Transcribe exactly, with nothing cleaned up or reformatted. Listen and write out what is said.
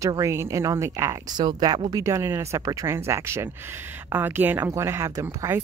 Listerine and on the Act. So that will be done in a separate transaction. Uh, again, I'm gonna have them price.